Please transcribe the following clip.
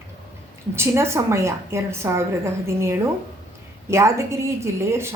ಜಿನಸಮಯ 2017, ಯಾದಗಿರಿ ಜಿಲ್ಲೆಯ.